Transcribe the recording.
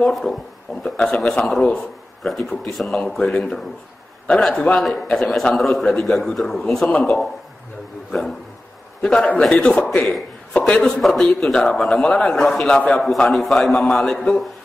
Padha. Untuk SMS-an terus berarti bukti seneng uga eling terus. Tapi nak diwalik, SMS-an terus berarti ganggu terus. Wong seneng kok ganggu. Ya karena itu fikih. Fikih itu seperti itu cara pandang. Malah nang khilaf Abu Hanifah, Imam Malik itu.